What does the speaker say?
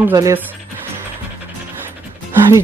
Залез.